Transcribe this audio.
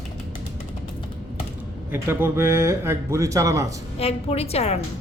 এটা পড়বে 1 ভরি 4 আনা আছে। 1 ভরি 4 আনা।